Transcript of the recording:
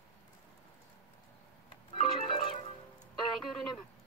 Küçüktür. Öğe görünümü.